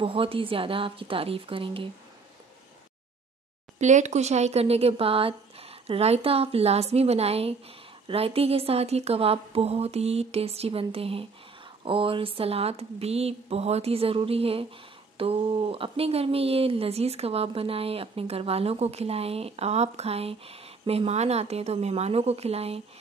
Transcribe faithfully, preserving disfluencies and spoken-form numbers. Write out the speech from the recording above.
बहुत ही ज़्यादा आपकी तारीफ़ करेंगे। प्लेट कुशाई करने के बाद रायता आप लाजमी बनाएं। रायते के साथ ही कबाब बहुत ही टेस्टी बनते हैं और सलाद भी बहुत ही ज़रूरी है। तो अपने घर में ये लजीज कबाब बनाएं, अपने घर वालों को खिलाएं, आप खाएं, मेहमान आते हैं तो मेहमानों को खिलाएं।